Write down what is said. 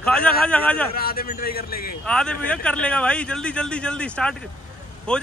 खा जा खा जा खा जा, आधे मिनट में ही कर लेंगे। आधे मिनट कर लेगा भाई, जल्दी जल्दी जल्दी स्टार्ट हो।